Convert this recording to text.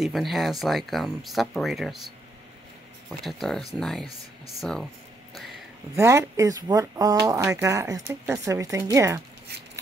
Even has like separators, which I thought is nice. So that is what all I got. I think that's everything. Yeah.